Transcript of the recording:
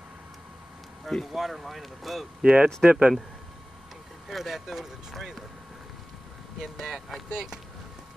Or the water line of the boat. Yeah, it's dipping. You can compare that though to the trailer. In that I think.